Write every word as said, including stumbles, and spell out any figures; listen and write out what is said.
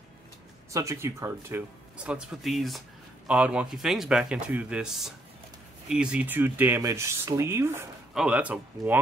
Such a cute card, too. So let's put these odd, wonky things back into this easy to damage sleeve. Oh, that's a wonky.